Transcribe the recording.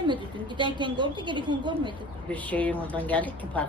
Dün giderken gördü, gelirken görmedi. Biz şeyin oradan geldik ki park.